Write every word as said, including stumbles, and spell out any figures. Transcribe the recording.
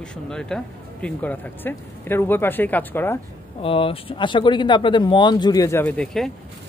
সুন্দর এটা প্রিন্ট করা থাকছে। এটার উভয় পাশেই কাজ করা। আশা করি কিন্তু আপনাদের মন জুড়িয়ে যাবে দেখে।